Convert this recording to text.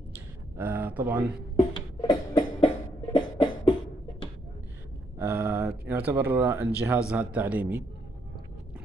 طبعا يعتبر الجهاز هذا تعليمي.